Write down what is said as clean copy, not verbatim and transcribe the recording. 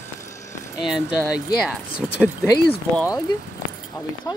And yeah, so today's vlog, I'll be talking.